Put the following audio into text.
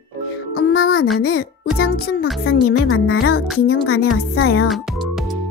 엄마와 나는 우장춘 박사님을 만나러 기념관에 왔어요.